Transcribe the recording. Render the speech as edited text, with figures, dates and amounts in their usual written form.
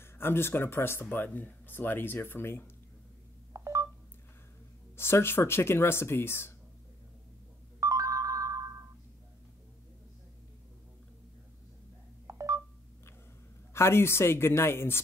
I'm just going to press the button. It's a lot easier for me. Search for chicken recipes. How do you say goodnight in